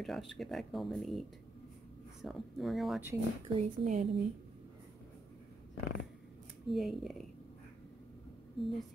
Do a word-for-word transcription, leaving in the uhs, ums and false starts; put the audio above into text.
Josh to get back home and eat. So we're watching Grey's Anatomy. So yay, yay. I'm just